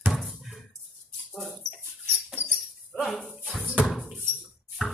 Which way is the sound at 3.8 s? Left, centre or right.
Centre.